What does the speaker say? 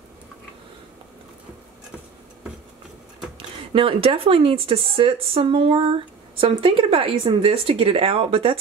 Now it definitely needs to sit some more. So I'm thinking about using this to get it out, but that's